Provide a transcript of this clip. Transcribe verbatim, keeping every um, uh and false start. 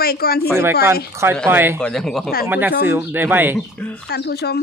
ไปก่อนที่ ซื้อไว้ก่อนคอยปล่อย ก่อนยังว่า มันยังซื้อได้ไว ท่านผู้ชม